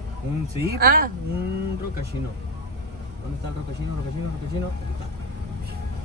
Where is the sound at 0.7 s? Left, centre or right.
Right.